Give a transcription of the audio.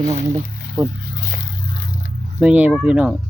พี่น้องเบิ่ง พุ้น หน่วยใหญ่บ่พี่น้อง